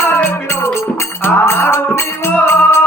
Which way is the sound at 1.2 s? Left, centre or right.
Left.